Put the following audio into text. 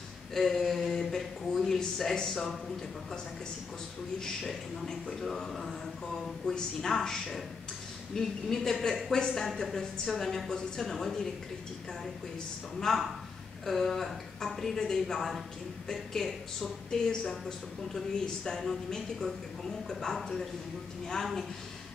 Per cui il sesso appunto è qualcosa che si costruisce e non è quello con cui si nasce. Questa interpretazione della mia posizione vuol dire criticare questo, ma aprire dei varchi, perché sottesa a questo punto di vista, e non dimentico che comunque Butler negli ultimi anni